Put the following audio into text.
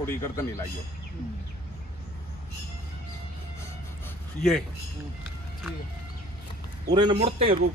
थोड़ी गर्दन हिलाइयो। ये उरे ने मुड़ते हैं।